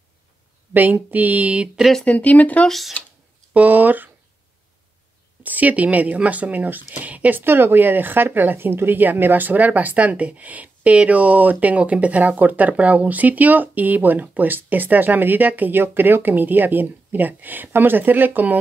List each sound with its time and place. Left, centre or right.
0.7 s speech: right
2.0 s speech: centre
3.5 s speech: centre
5.4 s speech: right